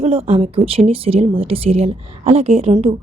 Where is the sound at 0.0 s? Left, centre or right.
Right.